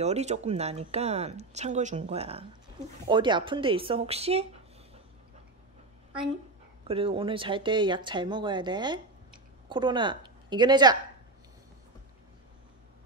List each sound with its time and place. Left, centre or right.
0.0 s speech: right
6.9 s a woman's voice: centre